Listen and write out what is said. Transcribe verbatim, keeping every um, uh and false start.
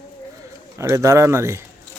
আরে দাঁড়া না রে।